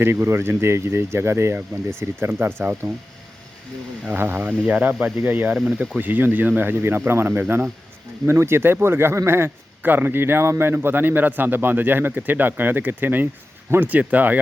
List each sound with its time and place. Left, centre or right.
0.0 s speech: right
2.8 s speech: right
4.2 s a man's voice: right
5.5 s speech: centre
5.9 s a man's voice: right